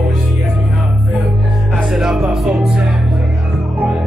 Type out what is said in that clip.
She asked me how I feel. I said I bought 4 times.